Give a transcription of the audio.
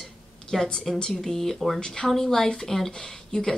Get into the Orange County life, and you get